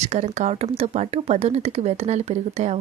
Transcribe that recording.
పరిష్కారం కావడంతో పాటు పదోన్నతికి వేతనాలు పెరుగుతాయి.